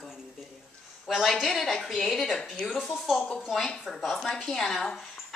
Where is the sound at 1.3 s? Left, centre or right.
Centre.